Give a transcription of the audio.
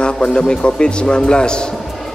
Pandemi COVID-19.